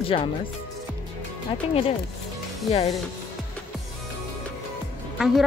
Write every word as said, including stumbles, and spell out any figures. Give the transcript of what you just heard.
Pajamas. I think it is. Yeah, it is. Ang hirap.